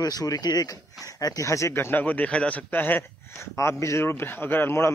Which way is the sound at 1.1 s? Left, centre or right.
Left.